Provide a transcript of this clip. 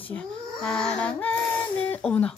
사랑하는 어머나.